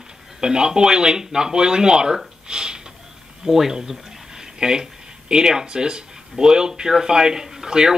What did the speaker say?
But not boiling water. Boiled. Okay, 8 ounces. Boiled, purified, clear.